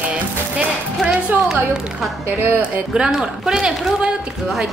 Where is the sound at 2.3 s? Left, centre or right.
Right.